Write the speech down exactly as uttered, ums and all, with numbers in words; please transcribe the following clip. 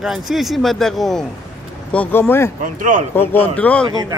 Bacanísima está con, con ¿cómo es? Control. Con control, con,